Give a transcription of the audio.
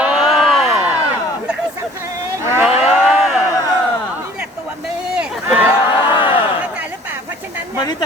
สะเพง นี่แหละตัวแม่ เข้าใจหรือเปล่าเพราะฉะนั้นเนี่ย